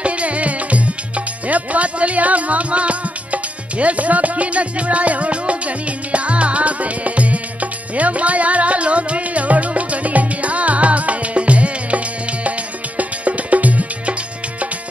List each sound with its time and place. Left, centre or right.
0.0 s music: right